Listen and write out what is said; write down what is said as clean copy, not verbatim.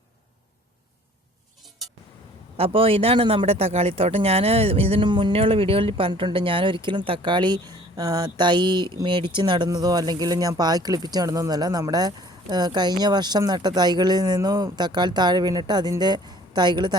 അപ്പോൾ ഇതാണ് നമ്മുടെ തക്കാളിത്തോട്ടം. ഞാൻ ഇതിന് മുന്നേയുള്ള വീഡിയോയിൽ പറഞ്ഞിട്ടുണ്ട്, ഞാനൊരിക്കലും തക്കാളി തൈ മേടിച്ച് നടുന്നതോ അല്ലെങ്കിൽ ഞാൻ പായി കിളിപ്പിച്ച് നടുന്നതൊന്നുമല്ല. നമ്മുടെ കഴിഞ്ഞ വർഷം നട്ട തൈകളിൽ നിന്നും തക്കാളി താഴെ വീണിട്ട് അതിന്റെ തൈകൾ.